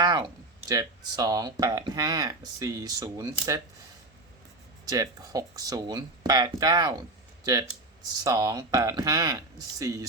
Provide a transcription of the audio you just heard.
9 7 2 8 5 4 0 เซต 7 6 0 8 9 7 2 8 5 4